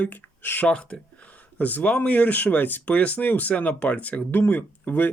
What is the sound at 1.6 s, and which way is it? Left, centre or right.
Speech, left.